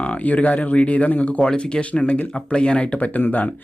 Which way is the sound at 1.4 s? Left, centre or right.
Left.